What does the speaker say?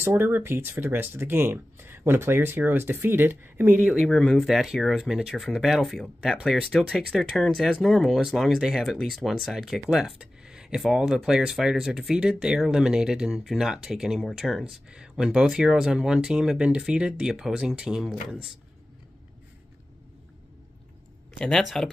Order repeats for the rest of the game. When a player's hero is defeated, immediately remove that hero's miniature from the battlefield. That player still takes their turns as normal as long as they have at least one sidekick left. If all the player's fighters are defeated, they are eliminated and do not take any more turns. When both heroes on one team have been defeated, the opposing team wins. And that's how to